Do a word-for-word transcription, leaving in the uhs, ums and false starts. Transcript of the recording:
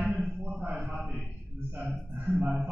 Einen Vorteil hatte ich, das ist dann mein.